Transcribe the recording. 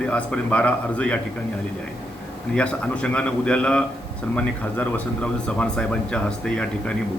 आजपर्यंत 12 अर्ज या ठिकाणी आलेले आहेत आणि या अनुषंगानं उद्याला सन्मान्य खासदार वसंतराव चव्हाण साहेबांच्या हस्ते या ठिकाणी.